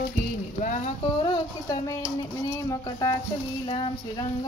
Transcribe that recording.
निर्वाहकोरकितमे नेमकटाक्षलीलां श्रीरङ्ग.